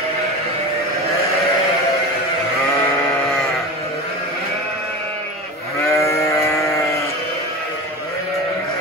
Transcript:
(no speech)